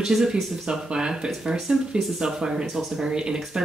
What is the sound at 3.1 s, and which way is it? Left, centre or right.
Speech, right.